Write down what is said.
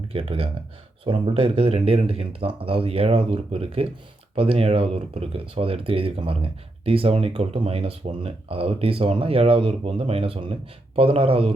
கேட்டிருக்காங்க. ஸோ நம்மள்ட்ட இருக்கிறது ரெண்டே ரெண்டு ஹிண்ட் தான். அதாவது ஏழாவது உறுப்பு இருக்குது, 17வது உறுப்பு இருக்குது. ஸோ அதை எடுத்து எழுதியிருக்க பாருங்க. T7 equal to -1. அதாவது T7னா ஏழாவது உறுப்பு வந்து -1, 16வது.